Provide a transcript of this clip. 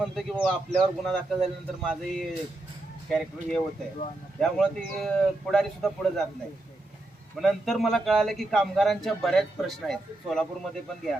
म्हणतो की बाबा आपल्यावर गुन्हा दाखल झाल्यानंतर माझंही कॅरेक्टर हे होत आहे, त्यामुळे ते पुढारी सुद्धा पुढे जात नाही. मग नंतर मला कळालं की कामगारांच्या बऱ्याच प्रश्न आहेत, सोलापूरमध्ये पण घ्या.